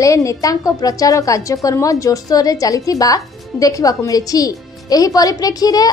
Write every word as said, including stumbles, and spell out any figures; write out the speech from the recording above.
ନେତାଙ୍କ ପ୍ରଚାର କାର୍ଯ୍ୟକ୍ରମ ଜୋରସୋରରେ ଚାଲିଥିବା ଦେଖିବାକୁ ମିଳିଛି। ଏହି ପରିପ୍ରେକ୍ଷୀରେ।